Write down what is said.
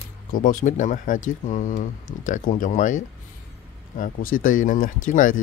Của Paul Smith này, hai chiếc chạy cùng dòng máy của City anh em nha. Chiếc này thì.